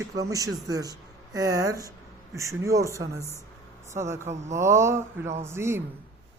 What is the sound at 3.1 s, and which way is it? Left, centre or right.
Speech, centre.